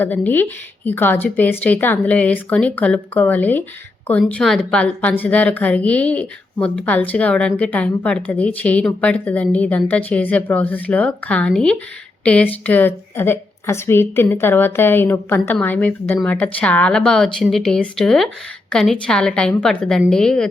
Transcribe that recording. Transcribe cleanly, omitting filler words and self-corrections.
కదండి, ఈ కాజు పేస్ట్ అయితే అందులో వేసుకొని కలుపుకోవాలి. కొంచెం అది పంచదార కరిగి ముద్ద పలచగా అవడానికి టైం పడుతుంది, చేయి నొప్పి పడుతుందండి ఇదంతా చేసే ప్రాసెస్లో. కానీ టేస్ట్ అదే ఆ స్వీట్ తిన్న తర్వాత ఈ నొప్పి అంతా మాయమైపోద్ది అనమాట. చాలా బాగా వచ్చింది టేస్ట్, కానీ చాలా టైం పడుతుందండి.